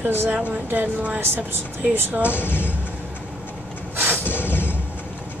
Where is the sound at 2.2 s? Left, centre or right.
Left.